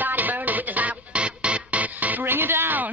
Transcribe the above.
Bring it down.